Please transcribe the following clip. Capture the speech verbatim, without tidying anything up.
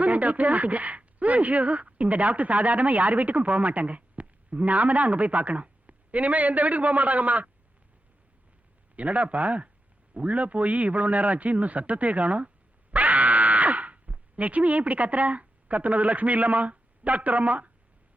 Doctor. ஐயோ, இந்த doctor சாதாரணமா யார் வீட்டுக்கும் போக மாட்டாங்க. நாம தான் அங்க போய் பார்க்கணும். இனிமே எந்த வீட்டுக்கு போக மாட்டாங்கம்மா. என்னடாப்பா உள்ள போய் இவ்வளவு நேரம் ஆச்சு, இன்னும் சத்தத்தையே காணோம். லட்சுமி ஏன் இப்படி கத்துறா? கத்துனது லட்சுமி இல்லம்மா, டாக்டர் அம்மா.